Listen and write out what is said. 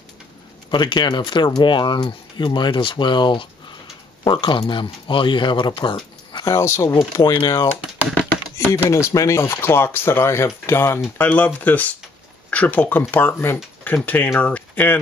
But again, if they're worn, you might as well work on them while you have it apart. I also will point out, even as many of clocks that I have done, I love this triple compartment container. And